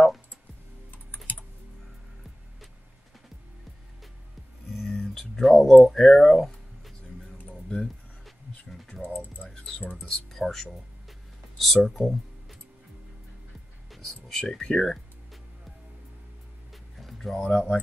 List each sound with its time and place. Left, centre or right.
4.7 s a sound: centre
9.0 s typing: left
9.5 s music: centre
13.8 s music: centre
14.4 s speech: centre
16.7 s music: centre
17.5 s speech: centre